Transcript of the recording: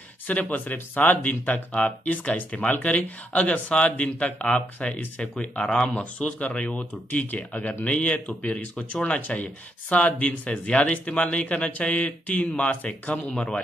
सिर्फ और सिर्फ 7 दिन तक आप इसका इस्तेमाल करें। अगर 7 दिन तक आप इससे कोई आराम महसूस कर रहे हो तो ठीक है, अगर नहीं है तो फिर इसको छोड़ना चाहिए। 7 दिन से ज़्यादा इस्तेमाल नहीं करना चाहिए। 3 माह से कम उम्र वाले।